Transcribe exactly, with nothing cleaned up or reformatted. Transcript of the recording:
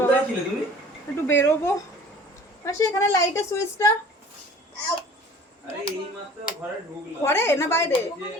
কোথায় ছিলে তুমি? একটু বেরোবো। মাসি, এখানে লাইটের সুইচটা। আরে এই মাত্র ঘরে ঢুকলাম। ঘরে না বাইরে?